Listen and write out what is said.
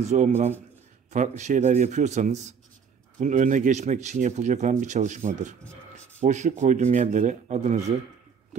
Olmadan farklı şeyler yapıyorsanız bunun önüne geçmek için yapılacak olan bir çalışmadır. Boşluk koyduğum yerlere adınızı,